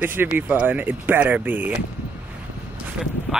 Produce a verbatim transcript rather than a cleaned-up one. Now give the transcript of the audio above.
This should be fun. It better be.